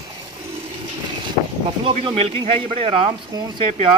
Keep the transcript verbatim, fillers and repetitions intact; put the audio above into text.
Buffalo की जो milking है ये बड़े आराम सुकून से प्यार।